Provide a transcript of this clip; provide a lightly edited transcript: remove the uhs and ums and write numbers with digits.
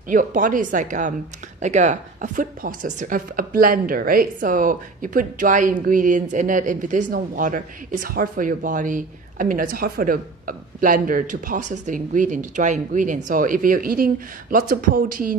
Your body is like a food processor, a blender, right? So you put dry ingredients in it, and if there's no water, it's hard for your body. I mean, it's hard for the blender to process the ingredient, the dry ingredient. So if you're eating lots of protein,